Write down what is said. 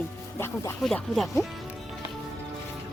দেখো দেখো দেখো দেখো।